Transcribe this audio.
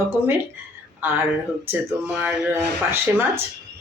রকমের। আর হচ্ছে তোমার পার্শে মাছ।